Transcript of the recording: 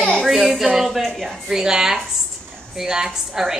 Breathed a little bit, yes. Relaxed. Relaxed. All right.